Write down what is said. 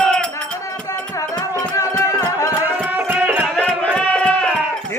నాదా, నాదా, నాదా, నాదా.